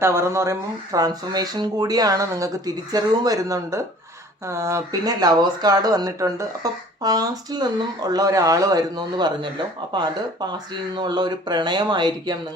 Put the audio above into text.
Tower എന്ന് പറയുമ്പം transformation കൂടിയാണ്, നിങ്ങൾക്ക് തിരിച്ചറിവും വരുന്നുണ്ട്. പിന്നെ ലവേഴ്സ് കാർഡ് വന്നിട്ടുണ്ട്. അപ്പോൾ പാസ്റ്റിൽ നിന്നും ഉള്ള ഒരാൾ വരുന്നു എന്ന് പറഞ്ഞല്ലോ. അപ്പോൾ അത് പാസ്റ്റിൽ നിന്നുള്ള ഒരു പ്രണയമായിരിക്കാം.